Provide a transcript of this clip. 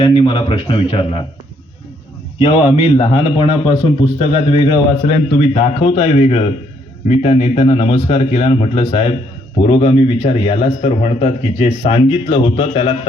त्यांनी मला प्रश्न विचारला की अहो, आम्ही लहानपणापासून पुस्तकात वेगळं वाचलंय आणि तुम्ही दाखवताय वेगळं. मी त्या नेत्यांना नमस्कार केला आणि म्हटलं, साहेब, पुरोगामी विचार यालाच तर म्हणतात की जे सांगितलं होतं त्याला.